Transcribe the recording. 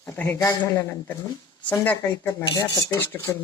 आता हे गार झाल्यानंतर मी संध्याकाळी करणार आहे. आता पेस्ट करून.